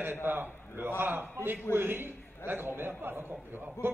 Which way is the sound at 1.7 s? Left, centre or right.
Right.